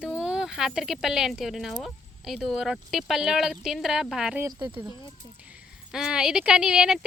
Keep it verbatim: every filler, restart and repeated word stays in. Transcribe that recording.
ಇದು ಹಾತರ್ಕಿ ಪಲ್ಯ ಅಂತೀವ್ರಿ ನಾವು. ಇದು ರೊಟ್ಟಿ ಪಲ್ಯ ಒಳಗೆ ತಿಂದ್ರೆ ಭಾರಿ ಇರ್ತೈತಿ ಇದು. ಇದಕ್ಕೆ ನೀವೇನಂತೀರಿ?